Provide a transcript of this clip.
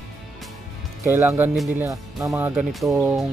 Kailangan din nila ng mga ganitong